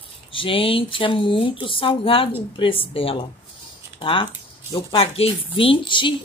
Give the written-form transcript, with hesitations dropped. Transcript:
Gente, é muito salgado o preço dela, tá? Eu paguei 20.